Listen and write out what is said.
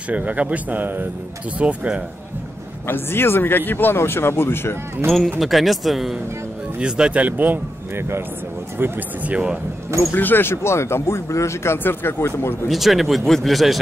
Как обычно, тусовка. А с Диезами какие планы вообще на будущее? Ну, наконец-то издать альбом, мне кажется, вот, выпустить его. Ну, ближайшие планы, там будет ближайший концерт какой-то, может быть? Ничего не будет, будет ближайший.